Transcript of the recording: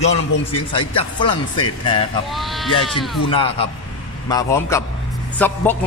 ยอดลำโพงเสียงใสจากฝรั่งเศสแท้ครับ แยกชิ้นคู่หน้าครับ มาพร้อมกับ sub box.